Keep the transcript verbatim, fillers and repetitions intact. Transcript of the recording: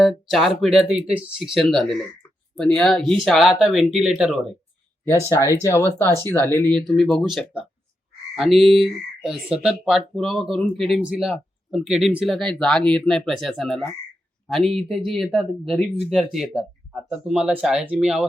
चार पिढ्या ते इथे शिक्षण झालेलं आहे, पण या ही शाळा आता व्हेंटिलेटरवर आहे. या शाळेची अवस्था अशी झालेली आहे, तुम्ही बघू शकता. आणि अ, सतत पाठपुरावा करून केडीएमसीला, पण केडीएमसीला काही जाग येत नाही प्रशासनाला. आणि इथे जे येतात, गरीब विद्यार्थी येतात. आता तुम्हाला शाळेची मी अवस्था.